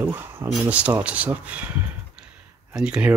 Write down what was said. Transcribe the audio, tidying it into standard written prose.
I'm going to start this up, and you can hear